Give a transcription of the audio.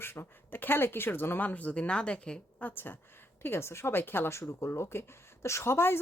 তা খেলে কিসের জন্য মানুষ যদি না দেখে? আচ্ছা ঠিক আছে, সবাই খেলা শুরু করলো, ওকে। তো সবাই।